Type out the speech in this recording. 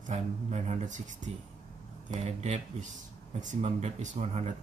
Times 960. Okay, depth is maximum depth is 100.